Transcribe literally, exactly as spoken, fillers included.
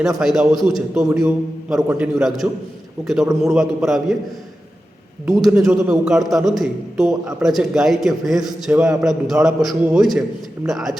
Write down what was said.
એના ફાયદાઓ શું છે, તો વિડીયો મારો કન્ટિન્યુ રાખજો. ઓકે, તો આપણે મૂળ વાત ઉપર આવીએ. દૂધને જો તમે ઉકાળતા નથી તો આપણા જે ગાય કે ભેંસ જેવા આપણા દુધાળા પશુઓ હોય છે એમના.